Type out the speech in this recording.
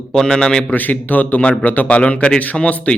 উৎপন্না নামে প্রসিদ্ধ তোমার ব্রত পালনকারীর সমস্ত।